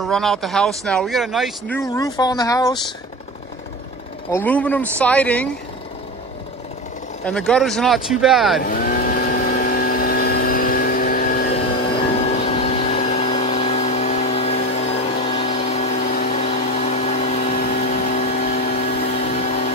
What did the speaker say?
Run out the house now. We got a nice new roof on the house, aluminum siding, and the gutters are not too bad.